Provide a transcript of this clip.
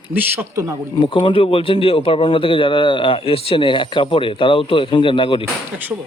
নিঃশর্ত নাগরিক। মুখ্যমন্ত্রীও বলছেন যে ওপার বাংলা থেকে যারা এসছেন এক কাপড়ে, তারাও তো এখানকার নাগরিক। 100 বার।